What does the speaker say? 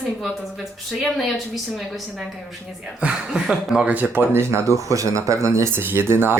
Nie było to zbyt przyjemne i oczywiście mojego śniadanka już nie zjadłam. Mogę cię podnieść na duchu, że na pewno nie jesteś jedyna.